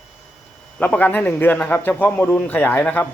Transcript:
รับประกันให้ 1 เดือนนะครับ เฉพาะโมดูลขยายนะครับ